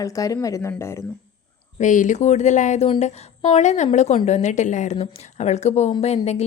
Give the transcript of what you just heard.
ആൾക്കാരും വരുന്നുണ്ടായിരുന്നു. വെയിൽ കൂടുതലായതുകൊണ്ട് മോളെ നമ്മൾ കൊണ്ടുവന്നിട്ടില്ലായിരുന്നു. അവൾക്ക് പോകുമ്പോൾ എന്തെങ്കിലും.